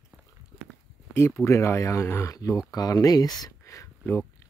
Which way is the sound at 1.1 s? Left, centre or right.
Left.